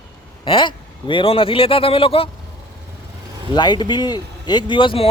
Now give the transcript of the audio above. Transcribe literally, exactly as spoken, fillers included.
હે, વેરો નથી લેતા તમે લોકો? લાઇટ બિલ એક દિવસ.